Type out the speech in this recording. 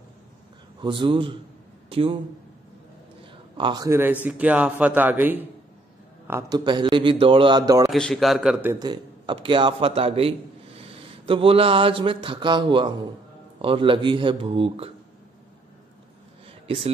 हुजूर क्यों, आखिर ऐसी क्या आफत आ गई? आप तो पहले भी दौड़ा दौड़ा के शिकार करते थे, अब क्या आफत आ गई? तो बोला, आज मैं थका हुआ हूं और लगी है भूख, इसलिए।